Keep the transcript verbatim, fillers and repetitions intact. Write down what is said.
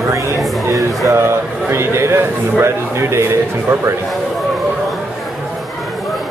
Green is uh, three D data, and red is new data it's incorporating.